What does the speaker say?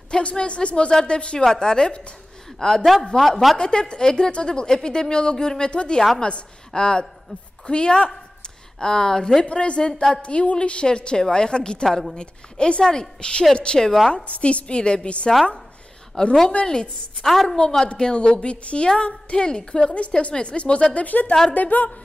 16 წლის მოზარდებში ვატარებთ და ვაკეთებთ ეგრეთ წოდებულ ეპიდემიოლოგიური მეთოდია, ამას ქვია რეპრეზენტატიული შერჩევა, ეხლა გითარგმნით. ეს არის შერჩევა ცდის პირებისა, რომელიც წარმომადგენლობითია მთელი ქვეყნის 16 წლის მოზარდებში და ტარდება.